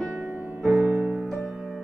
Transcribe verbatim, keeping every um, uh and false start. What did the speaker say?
(no speech)